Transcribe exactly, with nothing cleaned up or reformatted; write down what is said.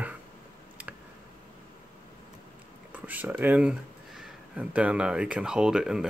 Push that in, and then uh, you can hold it in the